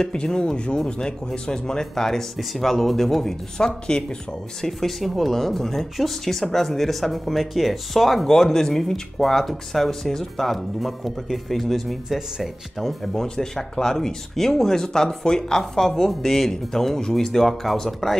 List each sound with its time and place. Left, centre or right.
0.0 s speech: centre
3.5 s speech: left
4.6 s speech: centre